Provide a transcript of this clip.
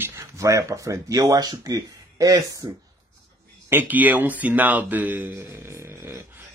Vai para frente. E eu acho que esse é que é um sinal de